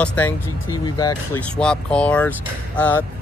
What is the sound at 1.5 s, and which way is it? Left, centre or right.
Speech, centre.